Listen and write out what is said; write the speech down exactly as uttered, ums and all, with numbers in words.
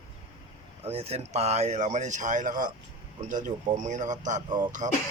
อันนี้เส้นปลายเราไม่ได้ใช้แล้วก็มันจะอยู่ปมนี้แล้วก็ตัดออกครับ